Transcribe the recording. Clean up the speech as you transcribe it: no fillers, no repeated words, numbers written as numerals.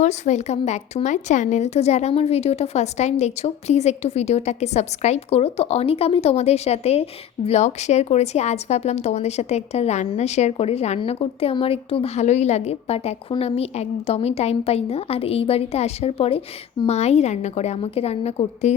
Welcome back to my channel. তো যারা আমার ভিডিওটা ফার্স্ট টাইম দেখছো, প্লিজ একটু ভিডিওটাকে সাবস্ক্রাইব করো। তো অনেক আমি তোমাদের সাথে ব্লগ শেয়ার করেছি, আজ ভাবলাম তোমাদের সাথে একটা রান্না শেয়ার করি। রান্না করতে আমার একটু ভালোই লাগে, বাট এখন আমি একদমই টাইম পাই না। আর এই বাড়িতে আসার পরে মাই রান্না করে, আমাকে রান্না করতেই।